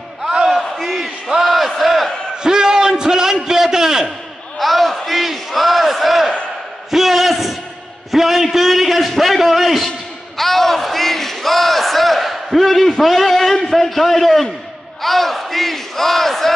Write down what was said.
Auf die Straße! Für unsere Landwirte! Auf die Straße! Für ein gültiges Völkerrecht! Auf die Straße! Für die freie Impfentscheidung! Auf die Straße!